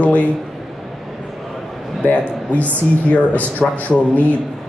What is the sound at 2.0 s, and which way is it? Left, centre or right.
A man's voice, left.